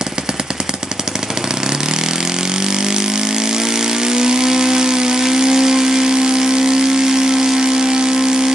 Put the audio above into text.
(no speech)